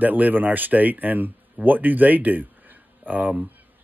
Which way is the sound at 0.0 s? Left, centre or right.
Right.